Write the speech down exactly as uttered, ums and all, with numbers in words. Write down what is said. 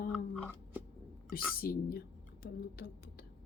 Осіння, напевно, так буде.